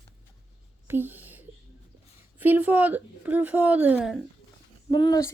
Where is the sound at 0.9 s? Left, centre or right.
Centre.